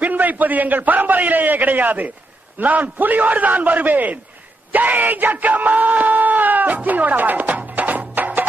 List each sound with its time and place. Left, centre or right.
0.0 s speech: right